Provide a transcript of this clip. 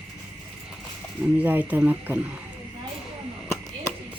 আমি যাইতাম একখানা।